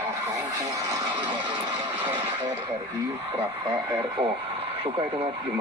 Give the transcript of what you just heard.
Sайту rri.ro. Шукайте нас і в